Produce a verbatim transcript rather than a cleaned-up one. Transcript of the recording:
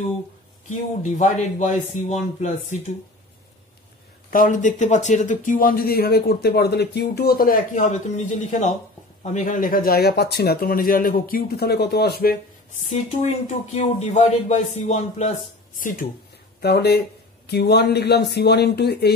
Q divided by C one plus C two. তাহলে দেখতে পাচ্ছি এটা তো কিউ ওয়ান যদি এইভাবে করতে পারো তাহলে কিউ টু তাহলে একই হবে। তুমি নিজে লিখে নাও, আমি এখানে লেখার জায়গা পাচ্ছি না, তোমরা নিজেরা লেখো। কিউ টু তাহলে কত আসবে? C two into Q divided by C one plus C two. তাহলে কিউ ওয়ান লিখলাম C one into এই।